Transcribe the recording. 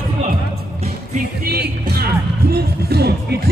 60 2 0.